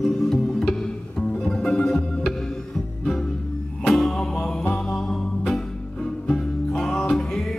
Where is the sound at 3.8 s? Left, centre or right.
Centre.